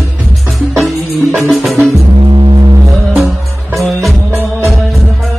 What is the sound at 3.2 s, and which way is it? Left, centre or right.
Music, centre.